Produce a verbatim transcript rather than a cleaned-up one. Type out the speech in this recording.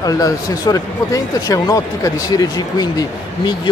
Al sensore più potente, c'è un'ottica di serie G quindi migliore.